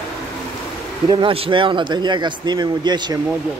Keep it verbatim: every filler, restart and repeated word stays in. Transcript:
Idem naći Leona da njega snimim u dječjem odjelu.